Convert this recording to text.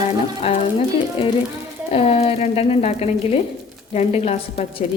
കാരണം നിങ്ങൾക്ക് ഒരു രണ്ടെണ്ണം ഉണ്ടാക്കണമെങ്കിൽ 2 ഗ്ലാസ് പച്ചരി.